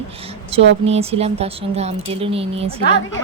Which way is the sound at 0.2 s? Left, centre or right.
Centre.